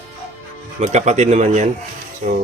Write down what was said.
Magkapatid naman yan. So,